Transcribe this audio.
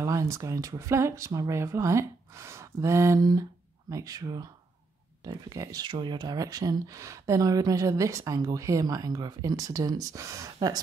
Line's going to reflect my ray of light, then make sure, don't forget to draw your direction. Then I would measure this angle here, my angle of incidence. Let's